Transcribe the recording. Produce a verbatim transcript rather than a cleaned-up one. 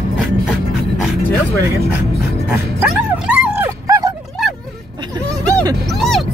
Tail's wagging.